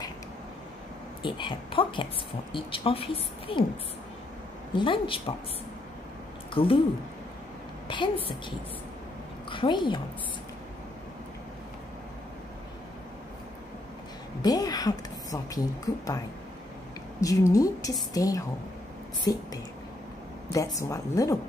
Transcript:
It had pockets for each of his things. Lunchbox, glue, pencil case, crayons. Bear hugged Floppy goodbye. "You need to stay home," said Bear. "That's what little